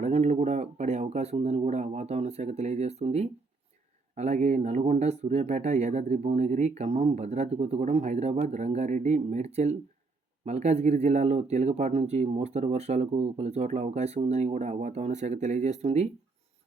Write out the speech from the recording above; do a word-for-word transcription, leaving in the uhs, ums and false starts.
వడగండ్లు కూడా పడే అవకాశం ఉందని కూడా వాతావరణ శాఖ తెలియజేస్తుంది. అలాగే నల్గొండ, సూర్యాపేట, యాదాద్రి భువనగిరి, ఖమ్మం, భద్రాద్రి కొత్తగూడెం, హైదరాబాద్, రంగారెడ్డి, మేడ్చల్, మల్కాజ్గిరి జిల్లాలో తేలికపాటి నుంచి మోస్తరు వర్షాలకు పలు చోట్ల అవకాశం ఉందని కూడా వాతావరణ శాఖ తెలియజేస్తుంది.